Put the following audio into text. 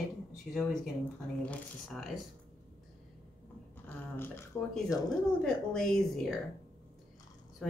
She's always getting plenty of exercise. But Corky's a little bit lazier. So